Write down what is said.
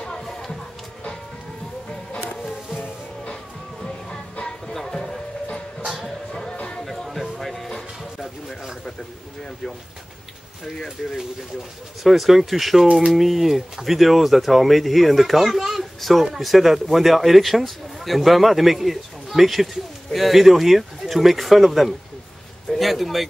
So it's going to show me videos that are made here in the camp. So you said that when there are elections in Burma, they make makeshift video here to make fun of them. Yeah, to make.